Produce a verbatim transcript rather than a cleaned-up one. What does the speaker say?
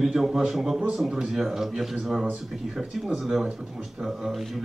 Перейдем к вашим вопросам, друзья. Я призываю вас все-таки их активно задавать, потому что Юлия